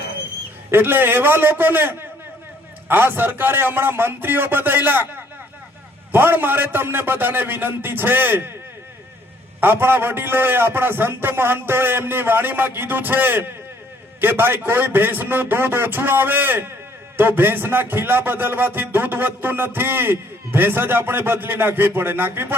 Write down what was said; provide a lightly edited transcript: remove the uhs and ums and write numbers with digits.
એટલે એવા લોકોને આ સરકારે હમણાં મંત્રીઓ બદલ્યા, પણ મારે તમને બધાને વિનંતી છે, આપણા વડીલોએ, આપણા સંતો મહંતોએ એમની વાણીમાં કીધું છે કે ભાઈ, કોઈ ભેંસનું દૂધ ઓછું આવે તો ભેંસના ખીલા બદલવાથી દૂધ વધતું નથી, ભેંસ જ આપણે બદલી નાખવી પડે, નાખવી પડે.